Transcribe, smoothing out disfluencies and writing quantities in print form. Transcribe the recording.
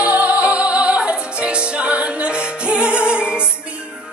Hesitation, kiss me.